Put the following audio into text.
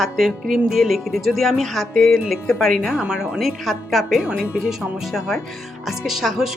হাতে ক্রিম দিয়ে লিখে দিই। যদি আমি হাতে লিখতে পারি না, আমার অনেক হাত কাঁপে, অনেক বেশি সমস্যা হয়। আজকে সাহস